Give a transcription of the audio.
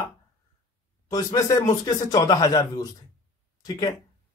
तो इसमें से मुश्किल से 14,000 व्यूज थे, ठीक है।